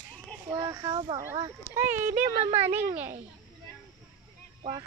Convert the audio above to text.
กลัวเขาบอกว่าเฮ้ยนี่มันมาได้ไง กลัว